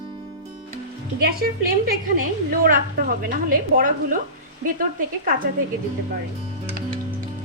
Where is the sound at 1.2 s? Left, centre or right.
Right.